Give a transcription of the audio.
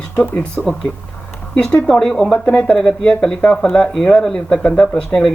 ಇಷ್ಟು, it's okay. ಇಷ್ಟಿತ್ತು ನೋಡಿ 9ನೇ ತರಗತಿಯ ಕಲಿಕಾ ಫಲ 7ರಲ್ಲಿರ್ತಕ್ಕಂಥ ಪ್ರಶ್ನೆಗಳಿಗೆ.